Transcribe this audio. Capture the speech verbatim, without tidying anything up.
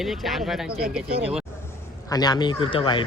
आणि आम्ही इकडं वाईट.